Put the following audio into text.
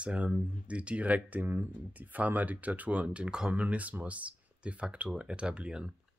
Die direkt die Pharmadiktatur und den Kommunismus de facto etablieren.